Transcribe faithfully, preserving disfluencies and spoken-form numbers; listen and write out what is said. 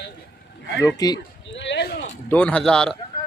जो की दोन हजार.